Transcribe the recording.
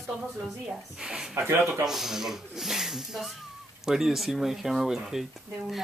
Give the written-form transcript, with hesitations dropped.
Todos los días. ¿A qué hora tocamos en el Lola? 12. Where do you see my hammer with hate? De una.